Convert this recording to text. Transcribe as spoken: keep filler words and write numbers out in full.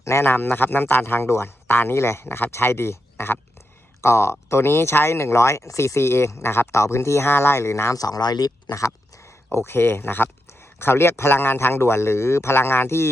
แนะนำนะครับน้ำตาลทางด่วนตาลนี้เลยนะครับ ใช้ดีนะครับ ก็ตัวนี้ใช้ ร้อยซีซีเองนะครับ ต่อพื้นที่ ห้า ไร่หรือน้ำสองร้อย ลิตรนะครับ โอเคนะครับ เขาเรียกพลังงานทางด่วนหรือพลังงานที่